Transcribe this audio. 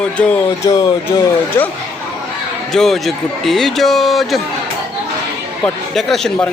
Joe Joe Joe Joe Joju குட்டி Joe Joe. Decoration பாருங்க.